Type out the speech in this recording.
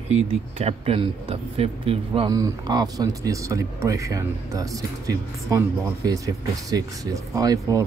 He the captain, the 50 run half century celebration, the 61 ball face 56 is 5 for.